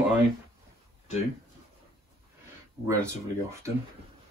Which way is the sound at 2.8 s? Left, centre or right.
Centre.